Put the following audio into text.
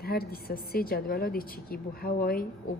Her dîsa sê cedwela dê çêkî bo hewayê û.